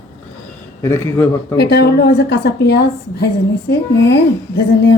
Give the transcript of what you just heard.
এটা কি করে ভর্তা? এটা হলো ওই যে কাঁচা পেঁয়াজ ভেজে নিছি, নিয়ে ভেজে নিয়ে।